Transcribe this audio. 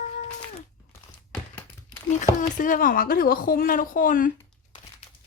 นี่คือซื้อแบบมาก็ถือว่าคุ้มนะทุกคน